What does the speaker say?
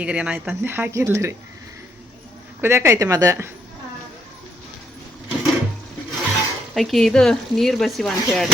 ಈಗ ಏನಾಯ್ತು ಅಂದೆ ಹಾಕಿರ್ಲಿ ರೀ. ಕುದಿಯಾಕೈತೆ ಮದ. ಆಕಿ ಇದು ನೀರು ಬಸಿವ ಅಂತ ಹೇಳಿ.